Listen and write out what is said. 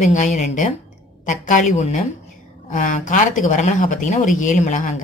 வெங்காயம் 2, தக்காளி 1, காரத்துக்கு வரமிளகா பார்த்தீங்கன்னா ஒரு 7 மிளகாங்க.